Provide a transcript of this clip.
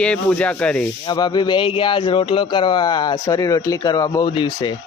એ પૂજા કરી. આ ભાભી બેહી ગયા આજ રોટલો કરવા, સોરી, રોટલી કરવા બહુ દિવસે.